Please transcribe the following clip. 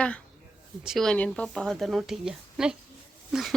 શિવાની અને પપ્પા હતા ને ઉઠી ગયા નહીં.